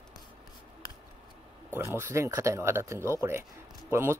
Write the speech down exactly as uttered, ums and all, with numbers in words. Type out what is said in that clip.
これもうすでに硬いのが当たってんぞ、これ。これも。